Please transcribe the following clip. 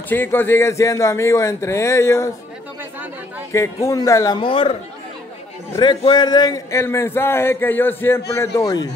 Chicos siguen siendo amigos entre ellos. Que cunda el amor. Recuerden el mensaje que yo siempre les doy.